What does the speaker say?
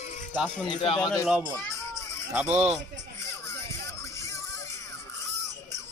কাসুন্দিতে দেয় না লবণ। খাবো।